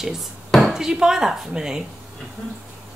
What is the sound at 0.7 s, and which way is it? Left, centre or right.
Speech, centre.